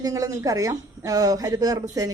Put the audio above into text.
നിങ്ങൾക്കറിയാം, ഹരിതകർമ്മസേന.